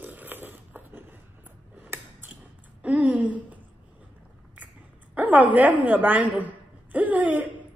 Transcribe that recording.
It's most definitely a banger. It's a hit.